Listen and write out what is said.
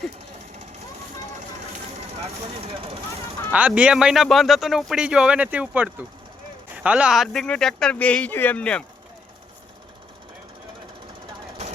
આ 2 મહિના બંધ હતું ને ઉપડી ગયું, હવે નથી ઉપડતું. હાલો, હાર્દિક નું ટ્રેક્ટર બેહી ગયું એમને એમ.